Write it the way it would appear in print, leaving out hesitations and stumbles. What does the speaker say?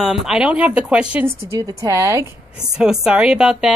I don't have the questions to do the tag, so sorry about that.